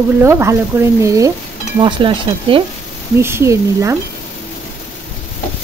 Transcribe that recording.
ওগুলো ভালো করে নেড়ে মশলার সাথে মিশিয়ে নিলাম।